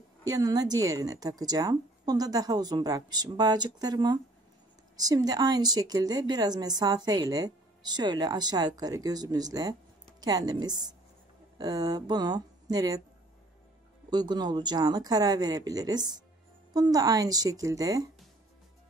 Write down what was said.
Yanına diğerini takacağım. Bunda daha uzun bırakmışım bağcıklarımı. Şimdi aynı şekilde biraz mesafeyle şöyle aşağı yukarı gözümüzle kendimiz bunu nereye uygun olacağını karar verebiliriz. Bunu da aynı şekilde.